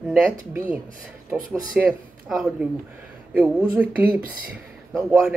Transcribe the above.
NetBeans. Então, se você, ah, Rodrigo, eu uso Eclipse, não gosto de